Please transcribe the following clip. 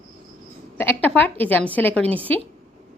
তো একটা পার্ট এই যে আমি সেলাই করে নিচ্ছি।